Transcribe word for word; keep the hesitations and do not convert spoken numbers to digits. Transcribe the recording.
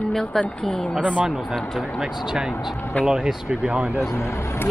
Milton Keynes. I don't mind Northampton, it makes a change. Got a lot of history behind it, isn't it?